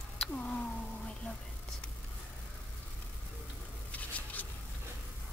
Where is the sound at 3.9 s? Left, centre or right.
Left.